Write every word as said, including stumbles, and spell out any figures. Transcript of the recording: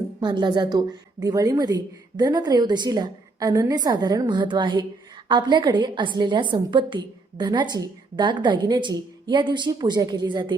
मानला जातो. दिवाळीमध्ये धनत्रयोदशीला अनन्यसाधारण महत्त्व आहे. आपल्याकडे असलेल्या संपत्ती, धनाची, दागदागिन्याची या दिवशी पूजा केली जाते.